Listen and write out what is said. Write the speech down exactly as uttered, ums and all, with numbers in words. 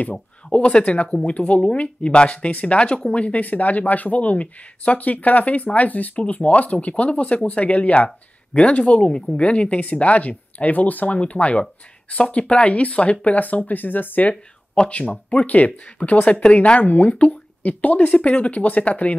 Ou você treina com muito volume e baixa intensidade, ou com muita intensidade e baixo volume. Só que cada vez mais os estudos mostram que quando você consegue aliar grande volume com grande intensidade, a evolução é muito maior. Só que para isso a recuperação precisa ser ótima. Por quê? Porque você treinar muito e todo esse período que você está treinando